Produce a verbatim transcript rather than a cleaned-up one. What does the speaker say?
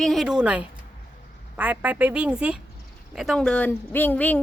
วิ่งให้ดูหน่อย ไปไปไปวิ่งสิ ไม่ต้องเดินวิ่งวิ่ง